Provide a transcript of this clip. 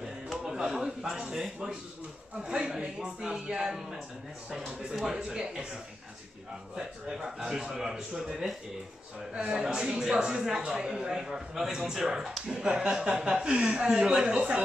Banish two. I'm hoping it's the one at the gate. Effect, destroy Vivid. Yeah, so Well, she doesn't activate anyway. Mermaid's on 0. You're like, oh.